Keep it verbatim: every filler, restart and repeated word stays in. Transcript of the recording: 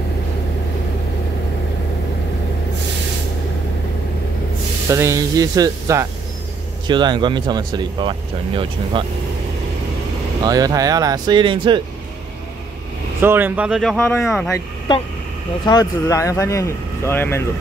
四零一七四在七站关闭车门驶离，拜拜，九零六群快。好，有台要来四一零四，四五零八这九花东阳台东，有超直达幺三点行，四二零满足。